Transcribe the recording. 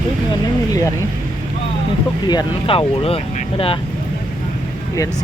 เฮ้ยเงินไม่มีเหรียญ มีพวกเหรียญเก่าเลยก็ได้ เหรียญ